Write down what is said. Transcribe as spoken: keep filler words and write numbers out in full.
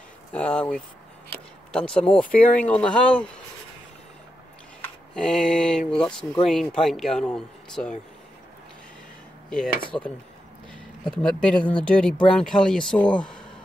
Uh, we've done some more fairing on the hull, and we've got some green paint going on. So yeah, it's looking looking a bit better than the dirty brown colour you saw.